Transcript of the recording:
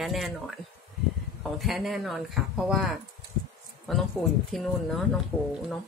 แน่นอน ของแท้แน่นอนค่ะ เพราะว่า น้องปูอยู่ที่นู่นเนาะน้องปู